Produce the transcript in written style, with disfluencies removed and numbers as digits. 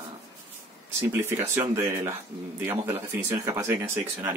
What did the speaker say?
simplificación de las, digamos, de las definiciones que aparecen en ese diccionario.